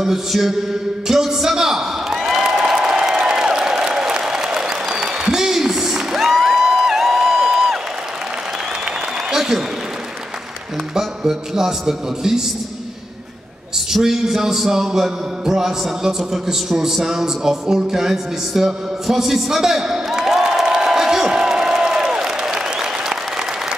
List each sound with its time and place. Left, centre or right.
0.0 s a man's voice: centre
2.6 s a sound: centre
9.3 s applause: centre
11.0 s a man's voice: centre
14.0 s a man's voice: centre
20.6 s a sound: centre